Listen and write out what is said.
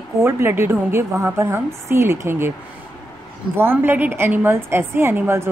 Cold blooded होंगे वहाँ पर हम सी लिखेंगे। Warm blooded animals ऐसे एनिमल्स।